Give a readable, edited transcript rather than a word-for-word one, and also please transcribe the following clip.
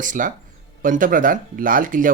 ऑगस्टला पंतप्रधान लाल किल्ल्यावर.